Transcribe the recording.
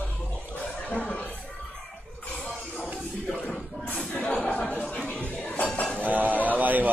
いやー、やばいわ。